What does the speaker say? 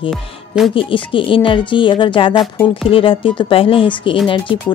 क्योंकि इसकी एनर्जी अगर ज़्यादा फूल खिली रहती तो पहले ही इसकी एनर्जी पूरा।